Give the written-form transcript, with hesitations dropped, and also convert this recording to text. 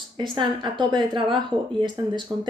Están a tope de trabajo y están descontentos.